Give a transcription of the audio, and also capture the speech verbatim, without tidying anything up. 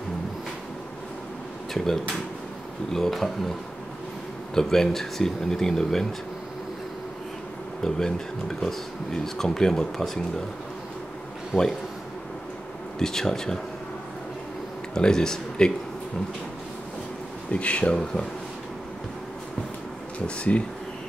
Mm. Check the lower part, no. The vent, see anything in the vent? The vent, no, because it's complaining about passing the white discharge. Huh? Unless it's egg, hmm? Egg shell. Huh? Let's see.